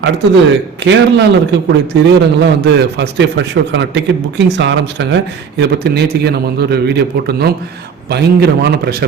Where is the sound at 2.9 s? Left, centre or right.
Right.